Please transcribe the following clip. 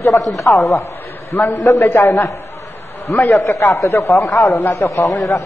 จะมากินข้าวหรือวะมันนึกในใจนะ ไม่อยากจะกราบแต่เจ้าของข้าวหรอกนะเจ้าของนี่นะ